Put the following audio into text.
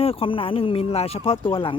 ความหนา 1 มิลลายเฉพาะตัวหลัง